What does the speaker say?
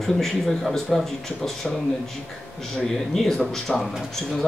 Wśród myśliwych, aby sprawdzić, czy postrzelony dzik żyje, nie jest dopuszczalne przywiązanie.